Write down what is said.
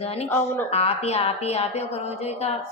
అని అవును. ఆపి ఆపి ఆపి ఒకరోజు ఇక.